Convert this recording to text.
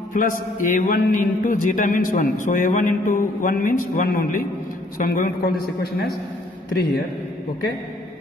Plus a1 into zeta means 1. So a1 into 1 means 1 only. So I am going to call this equation as 3 here. Okay.